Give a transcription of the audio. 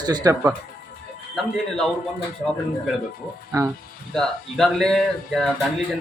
Step. ನಮ್ದೇನಿಲ್ಲ, ಅವ್ರು ಬಂದು ನಮ್ಮ ಕ್ಷಮಾಪಣೆ ಕೇಳಬೇಕು. ಈಗಾಗಲೇ ದಾಂಡೇಲಿ.